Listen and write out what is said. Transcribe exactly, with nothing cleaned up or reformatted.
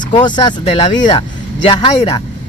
Cosas de la vida. Yajaira.